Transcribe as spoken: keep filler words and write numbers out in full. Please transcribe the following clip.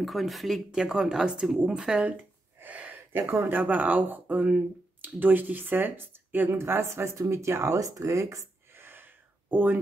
Konflikt, der kommt aus dem Umfeld, der kommt aber auch ähm, durch dich selbst. Irgendwas, was du mit dir austrägst. Und